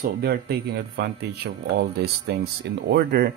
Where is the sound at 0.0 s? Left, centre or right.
Right.